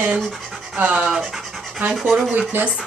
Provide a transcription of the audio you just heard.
Hindquarter weakness.